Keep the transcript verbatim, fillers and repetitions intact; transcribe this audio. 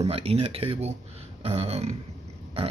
My E net cable. Um, I,